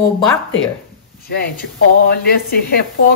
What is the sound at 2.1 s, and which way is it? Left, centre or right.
Speech, left.